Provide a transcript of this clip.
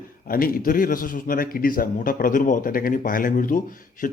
आणि इतरही रस शोषणाऱ्या किडीचा मोठा प्रादुर्भाव त्या ठिकाणी पाहायला मिळतो.